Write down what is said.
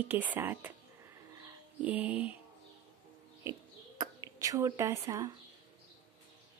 के साथ ये एक छोटा सा।